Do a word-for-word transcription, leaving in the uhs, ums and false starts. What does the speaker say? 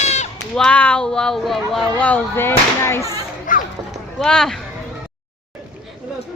Wow, wow, wow, wow, wow, very nice. Wow.